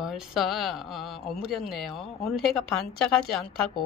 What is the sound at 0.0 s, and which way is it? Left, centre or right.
A woman's voice, centre.